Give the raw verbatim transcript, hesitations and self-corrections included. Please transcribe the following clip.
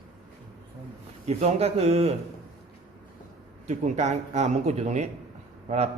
กลีบส้มก็คือ จุดกึ่งกลางอ่ามงกุฎอยู่ตรงนี้ เวลา